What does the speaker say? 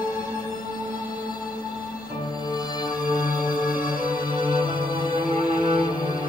(no speech)